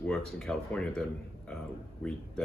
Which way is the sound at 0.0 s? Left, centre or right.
Centre.